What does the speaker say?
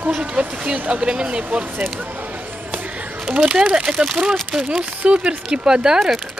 Кушать вот такие вот огроменные порции. Вот это просто, ну, суперский подарок.